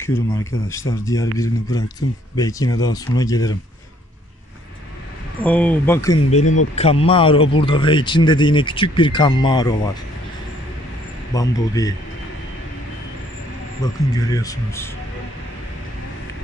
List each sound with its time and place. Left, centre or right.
0.0 s speech: centre
5.4 s speech: centre
6.3 s speech: centre
11.3 s speech: centre
13.8 s speech: centre